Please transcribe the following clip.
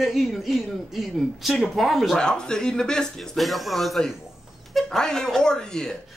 Eating chicken parmesan. Right, I'm still eating the biscuits they done put on the table. I ain't even ordered yet.